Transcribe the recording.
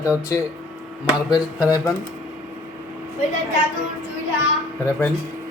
এটা হচ্ছে marble fry pan. Fry pan.